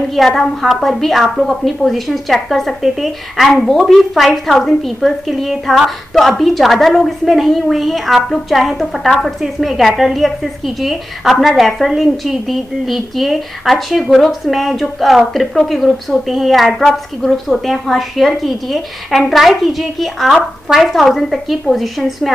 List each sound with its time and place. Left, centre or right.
0.1 s a woman's voice: centre